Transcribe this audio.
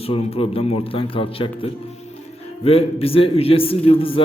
Sorun, problem ortadan kalkacaktır. Ve bize ücretsiz yıldız